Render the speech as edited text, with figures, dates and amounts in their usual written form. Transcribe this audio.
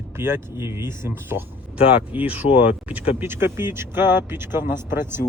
5,8 сох. Так, і що? Пічка, пічка, пічка, пічка в нас працює.